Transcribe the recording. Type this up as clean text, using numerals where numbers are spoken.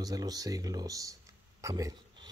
De los siglos. Amén.